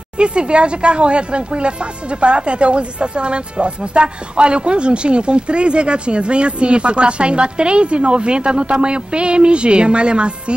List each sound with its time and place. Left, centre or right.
0.2 s speech: right